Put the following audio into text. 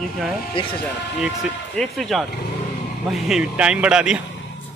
ये क्या है? 1 से 4। 1 से 4। भाई टाइम बढ़ा दिया।